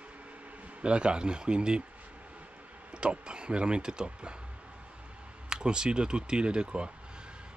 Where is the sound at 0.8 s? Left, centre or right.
Right.